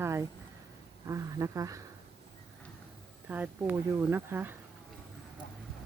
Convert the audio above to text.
าย นะคะ ถ่ายปู่อยู่นะคะ